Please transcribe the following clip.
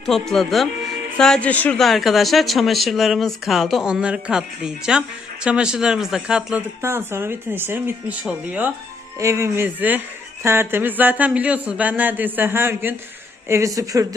Topladım. Sadece şurada arkadaşlar çamaşırlarımız kaldı. Onları katlayacağım. Çamaşırlarımızı da katladıktan sonra bütün işlerim bitmiş oluyor. Evimizi tertemiz. Zaten biliyorsunuz ben neredeyse her gün evi süpürdüm.